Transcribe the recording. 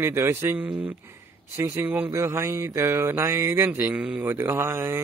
你的心，星星望的海的那眼睛，我的海。